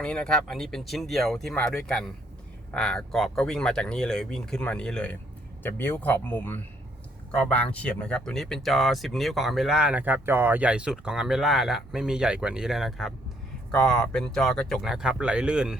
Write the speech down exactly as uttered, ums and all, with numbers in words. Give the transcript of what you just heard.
นี้นะครับ อันนี้เป็นชิ้นเดียวที่มาด้วยกัน อ่ากรอบก็วิ่งมาจากนี้เลยวิ่งขึ้นมานี้เลย จะบิ้วขอบมุม ก็บางเฉียบนะครับ ตัวนี้เป็นจอ สิบ นิ้วของ Almera นะครับ จอใหญ่สุดของ Almera แล้วไม่มีใหญ่กว่านี้แล้วนะครับ ก็เป็นจอกระจกนะครับไหลลื่น